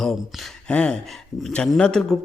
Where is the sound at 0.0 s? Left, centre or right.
Centre.